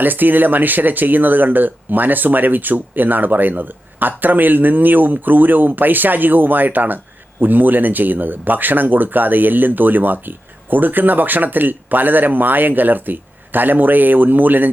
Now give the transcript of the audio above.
പലസ്തീനിലെ മനുഷ്യരെ ചെയ്യുന്നത് കണ്ട് മനസ്സ് മരവിച്ചു എന്നാണ് പറയുന്നത്. അത്രമേൽ നിന്ദ്യവും ക്രൂരവും പൈശാചികവുമായിട്ടാണ് ഉന്മൂലനം ചെയ്യുന്നത്. ഭക്ഷണം കൊടുക്കാതെ എല്ലും തോലുമാക്കി, കൊടുക്കുന്ന ഭക്ഷണത്തിൽ പലതരം മായം കലർത്തി തലമുറയെ ഉന്മൂലനം.